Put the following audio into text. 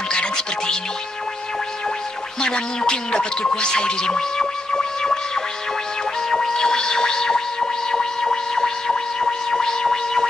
Keadaan seperti ini, mana mungkin dapat kukuasai dirimu.